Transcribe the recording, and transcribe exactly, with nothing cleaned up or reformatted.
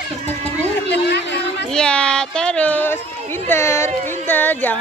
Iya, terus. Pinter, pinter, jangan.